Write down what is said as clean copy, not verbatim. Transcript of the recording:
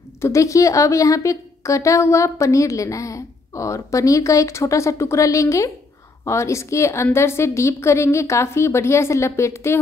तो देखिए अब यहाँ पे कटा हुआ पनीर लेना है और पनीर का एक छोटा सा टुकड़ा लेंगे और इसके अंदर से डीप करेंगे, काफ़ी बढ़िया से लपेटते।